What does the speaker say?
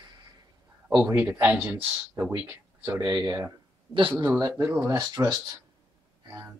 Overheated engines, they're weak, so they just a little less thrust, and.